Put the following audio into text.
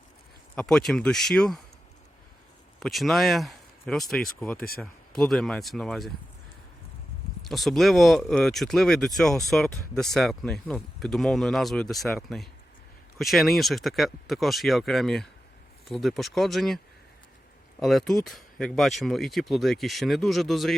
а потім дощів, починає розтріскуватися. Плоди мається на увазі. Особливо чутливий до цього сорт десертний, ну, під умовною назвою десертний. Хоча й на інших також є окремі плоди пошкоджені. Але тут, як бачимо, і ті плоди, які ще не дуже дозріли.